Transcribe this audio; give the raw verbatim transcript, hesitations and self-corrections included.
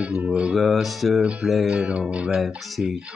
Ghost play no Mexico.